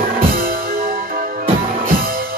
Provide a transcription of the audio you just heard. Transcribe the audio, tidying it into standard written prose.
(no speech)